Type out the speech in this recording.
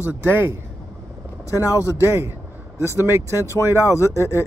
A day, 10 hours a day, just to make $10, $20.